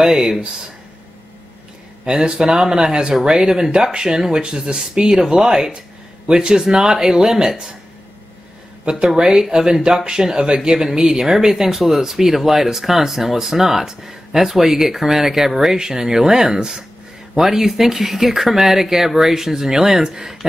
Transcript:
Waves. And this phenomena has a rate of induction, which is the speed of light, which is not a limit, but the rate of induction of a given medium. Everybody thinks, well, the speed of light is constant. Well, it's not. That's why you get chromatic aberration in your lens. Why do you think you get chromatic aberrations in your lens?